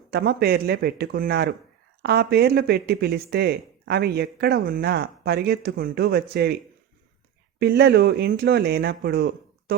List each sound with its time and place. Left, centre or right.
0.1 s speech: right
7.6 s speech: right